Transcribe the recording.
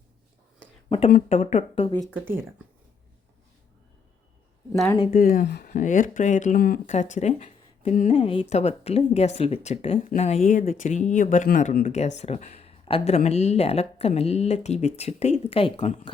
ಮೊಟ್ಟ ಮೊಟ್ಟ ಒಟ್ಟೊಟ್ಟು ಬೇಕು ತೀರ. ನಾನಿದು ಏರ್ ಫ್ರೈಯರ್ലും ಕಾಚಿರೆ, പിന്നെ ഈ തവത്തിൽ ഗ്യാസിൽ വെച്ചിട്ട് ഏത് ചെറിയ ബർണറുണ്ട് ഗ്യാസർ, ಅದ್ರ ಮೆಲ್ಲೆ ಅಲಕ್ಕ ಮೆಲ್ಲೆ തീ വെച്ചിട്ട് ഇത് കായ്ക്കണം.